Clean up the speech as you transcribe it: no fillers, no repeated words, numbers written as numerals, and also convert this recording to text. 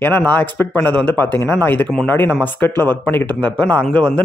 ஏன்னா நான் எக்ஸ்பெக்ட் பண்ணது வந்து பார்த்தீங்கன்னா, நான் இதுக்கு முன்னாடி நான் மஸ்கட்டில் ஒர்க் பண்ணிக்கிட்டு இருந்தப்ப நான் அங்கே வந்து